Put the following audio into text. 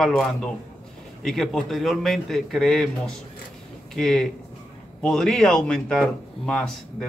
Evaluando y que posteriormente creemos que podría aumentar más de